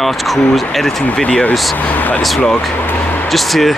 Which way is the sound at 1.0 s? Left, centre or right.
Left.